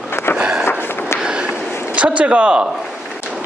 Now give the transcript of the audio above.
첫째가.